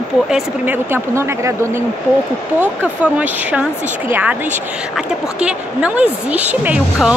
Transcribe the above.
Esse primeiro tempo não me agradou nem um pouco, poucas foram as chances criadas, até porque não existe meio campo.